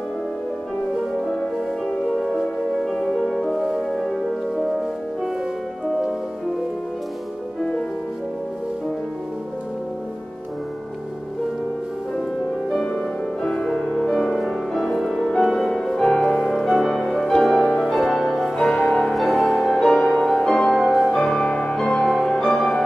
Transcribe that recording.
(no speech)